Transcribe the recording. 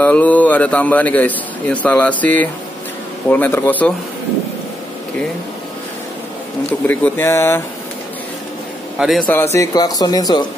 Lalu ada tambahan nih guys, instalasi voltmeter koso. Oke. Untuk berikutnya ada instalasi klakson Denso.